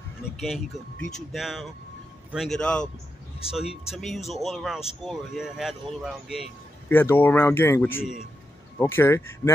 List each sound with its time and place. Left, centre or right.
0.4 s speech: centre